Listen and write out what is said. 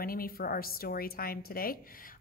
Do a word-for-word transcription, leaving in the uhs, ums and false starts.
Joining me for our story time today.